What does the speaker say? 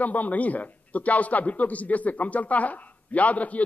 बम नहीं है तो क्या उसका वीटो किसी देश से कम चलता है? याद रखिए।